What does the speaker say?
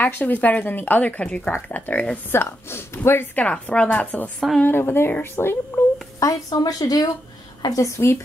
Actually was better than the other Country Crock that there is. So we're just gonna throw that to the side over there. Sleep. Nope. I have so much to do. I have to sweep.